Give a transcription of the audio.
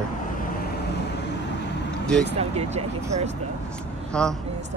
Yeah. Stop get a jacket first though. Huh?